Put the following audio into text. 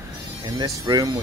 In this room